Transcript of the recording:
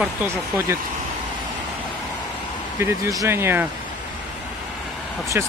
Тоже ходит. Передвижение.